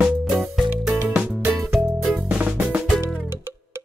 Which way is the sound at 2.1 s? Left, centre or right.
Centre.